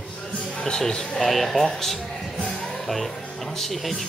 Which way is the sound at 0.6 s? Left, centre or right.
Centre.